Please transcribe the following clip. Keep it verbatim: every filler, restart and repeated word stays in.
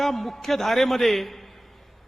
मुख्य धारेमध्ये.